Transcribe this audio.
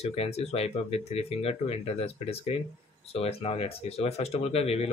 You can see swipe up with three finger to enter the split screen. So guys, now let's see. So first of all guys, we will